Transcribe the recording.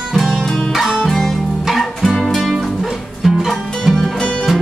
(no speech)